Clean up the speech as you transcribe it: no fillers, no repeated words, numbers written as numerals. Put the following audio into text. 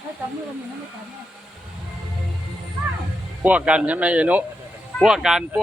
จับมือกันอยู่นะไม่จับ พวกกันใช่ไหมเอนุ พวกกันพวก